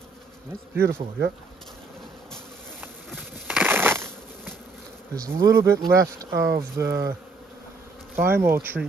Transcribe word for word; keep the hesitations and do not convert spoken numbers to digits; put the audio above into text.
Nice. Beautiful, yep. There's a little bit left of the thymol treatment.